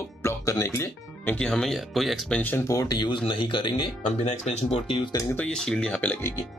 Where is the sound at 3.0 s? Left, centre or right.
Left.